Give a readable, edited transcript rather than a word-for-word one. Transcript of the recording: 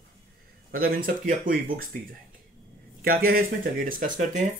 मतलब इन सब की आपको ई बुक्स दी जाएंगी। क्या क्या है इसमें, चलिए डिस्कस करते हैं।